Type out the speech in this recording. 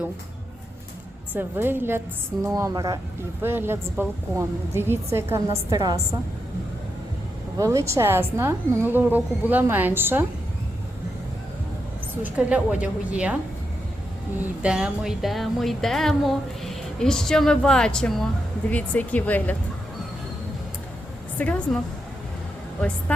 Це вигляд з номера і вигляд з балкону. Дивіться, яка в нас тераса. Величезна. Минулого року була менша. Сушка для одягу є. І йдемо, йдемо, йдемо. І що ми бачимо? Дивіться, який вигляд. Серйозно? Ось так.